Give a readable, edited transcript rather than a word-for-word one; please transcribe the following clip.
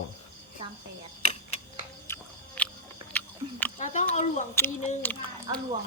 38 เราต้องเอาหลวงปีหนึ่ง เอาหลวง